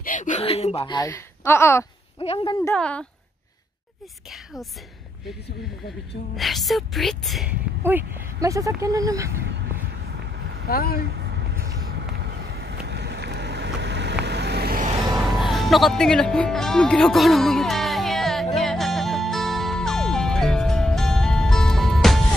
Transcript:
Yung bahay. Oo. Uy, ang ganda. These cows. Pwede siguro magpa-picture. They're so pretty. Uy, may sasakyan na naman. Hi. Nakatingin na. Anong ginagawa ng mga